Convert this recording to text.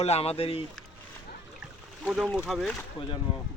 হলে আমাদেরই প্রজন্ম খাবে। প্রজন্ম।